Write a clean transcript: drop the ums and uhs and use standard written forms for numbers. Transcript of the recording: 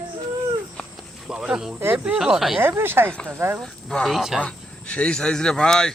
বাবারে, হেভি বড়, heavy size তো, যাই হোক। বাবা, সেই সাইজ রে ভাই।